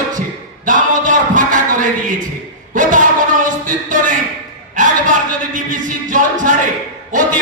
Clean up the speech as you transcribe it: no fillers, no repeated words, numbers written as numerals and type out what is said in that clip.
হচ্ছে, দামোদর ফাঁকা করে দিয়েছে, কোথাও কোনো অস্তিত্ব নেই। একবার যদি ডিবিসি জল ছাড়ে অতি।